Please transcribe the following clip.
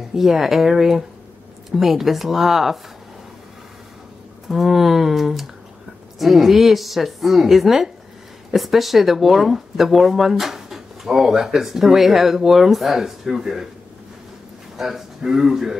Yeah, airy, made with love. Delicious, isn't it? Especially the warm one. Oh, that is too good. The way how it warms. That is too good. That's too good.